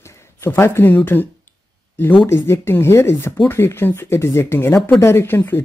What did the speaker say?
So 5 kilonewton load is acting here is support reaction, so it is acting in upward direction, so it